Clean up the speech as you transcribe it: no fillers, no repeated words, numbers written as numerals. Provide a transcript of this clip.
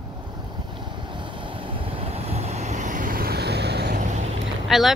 I love